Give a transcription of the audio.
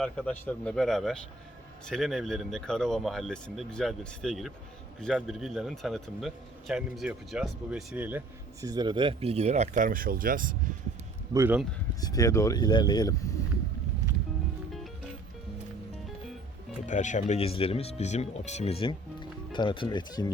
Arkadaşlarımla beraber Selen Evlerinde Karaova Mahallesi'nde güzel bir siteye girip güzel bir villanın tanıtımını kendimize yapacağız. Bu vesileyle sizlere de bilgileri aktarmış olacağız. Buyurun siteye doğru ilerleyelim. Bu Perşembe gezilerimiz bizim ofisimizin tanıtım etkinliği.